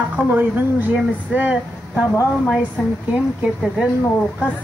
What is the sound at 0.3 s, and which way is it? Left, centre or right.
Speech, right.